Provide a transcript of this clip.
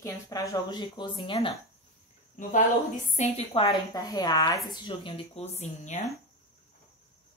Pequenos para jogos de cozinha, não. No valor de R$ 140, esse joguinho de cozinha.